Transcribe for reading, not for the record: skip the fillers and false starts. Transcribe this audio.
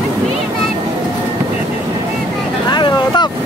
Aduh, top.